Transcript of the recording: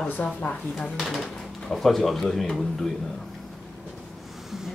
Observe lah, he doesn't do it. Of course, you observe him, he wouldn't do it lah.